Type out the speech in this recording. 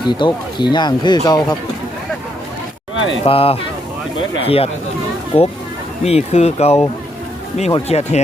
ขี้ตกขี้ย่างคือเก่าครับ ปลา เขียด กบ มีคือเก่า มีหดเขียดแห